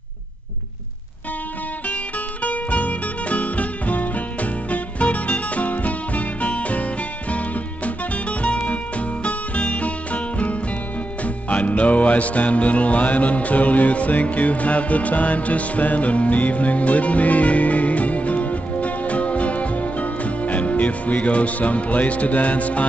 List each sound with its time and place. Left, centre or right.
1.9 s music: left